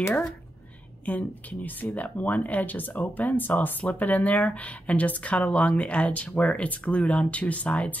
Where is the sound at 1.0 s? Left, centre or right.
Left.